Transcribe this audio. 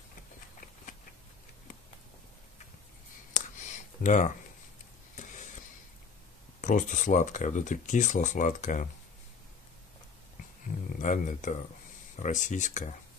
Да, просто сладкая. Вот это кисло-сладкая. Наверное, это российская.